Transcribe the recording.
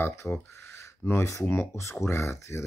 Noi fummo oscurati.